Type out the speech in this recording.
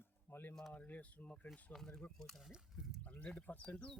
మళ్ళీ మా రిలేటివ్స్, మా ఫ్రెండ్స్ అందరికి కూడా పోసానండి. 100%.